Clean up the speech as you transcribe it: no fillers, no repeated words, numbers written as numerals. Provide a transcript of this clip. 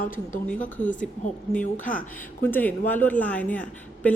ถึงตรงนี้ก็คือ 16 นิ้วค่ะ คุณจะเห็นว่าลวดลายเนี่ยเป็น